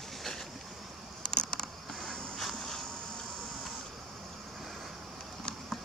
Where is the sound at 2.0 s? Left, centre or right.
Centre.